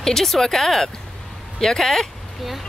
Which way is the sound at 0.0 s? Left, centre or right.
Centre.